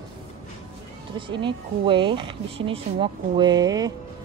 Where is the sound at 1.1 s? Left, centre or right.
Centre.